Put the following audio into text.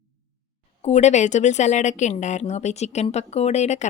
കൂടെ വെജിറ്റബിൾ സലാഡൊക്കെ ഉണ്ടായിരുന്നു. അപ്പോൾ ഈ ചിക്കൻ പക്കോടയുടെ